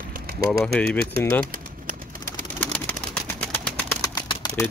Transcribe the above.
Baba heybetinden.